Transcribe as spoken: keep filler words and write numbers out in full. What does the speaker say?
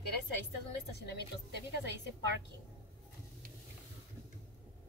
Mira, ahí está un estacionamiento. Te fijas, ahí dice parking.